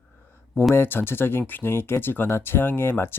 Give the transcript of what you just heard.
몸의 전체적인 균형이 깨지거나 체형에 맞지